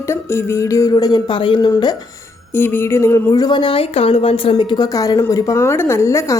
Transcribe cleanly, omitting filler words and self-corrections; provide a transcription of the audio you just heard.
ഈ വീഡിയോയിലൂടെ ഞാൻ പറയുന്നുണ്ട്. ഈ വീഡിയോ നിങ്ങൾ മുഴുവനായി കാണുവാൻ ശ്രമിക്കുക. കാരണം ഒരുപാട് നല്ല